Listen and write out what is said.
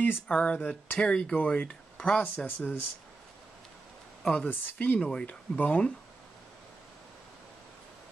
These are the pterygoid processes of the sphenoid bone.